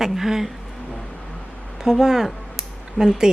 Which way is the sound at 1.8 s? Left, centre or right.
Centre.